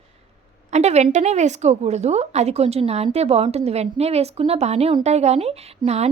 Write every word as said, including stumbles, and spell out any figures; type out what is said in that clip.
అంటే వెంటనే వేసుకోకూడదు, అది కొంచెం నానితే బాగుంటుంది. వెంటనే వేసుకున్నా బాగానే ఉంటాయి, కానీ నాని.